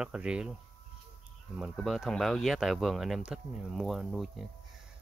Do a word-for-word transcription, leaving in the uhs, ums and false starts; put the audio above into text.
Rất là rẻ luôn. Mình cứ thông báo giá tại vườn, anh em thích mua nuôi.